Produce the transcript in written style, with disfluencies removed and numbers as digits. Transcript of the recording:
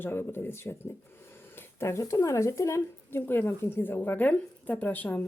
Bo ten jest świetny. Także to na razie tyle. Dziękuję Wam pięknie za uwagę. Zapraszam.